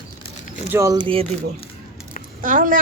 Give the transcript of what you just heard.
জল দিয়ে দিব। তাহলে।